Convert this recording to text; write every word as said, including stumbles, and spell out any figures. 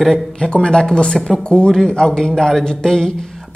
Recomendar que você procure alguém da área de T I.